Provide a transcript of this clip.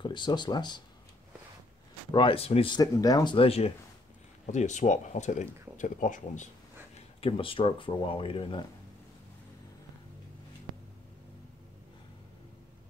Got it sus, lass. Right, so we need to snip them down. So there's your. I'll do a swap. I'll take the posh ones. Give them a stroke for a while while you're doing that.